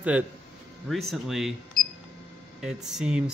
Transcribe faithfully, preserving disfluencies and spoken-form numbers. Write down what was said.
That recently it seems